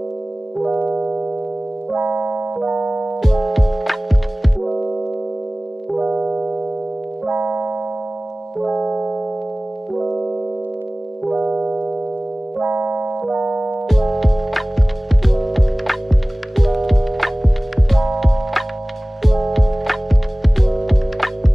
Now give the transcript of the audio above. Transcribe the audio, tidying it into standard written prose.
(no speech)